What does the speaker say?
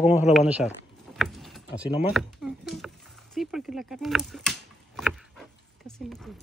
¿Cómo se lo van a echar? ¿Así nomás? Sí, porque la carne no se... Casi no se.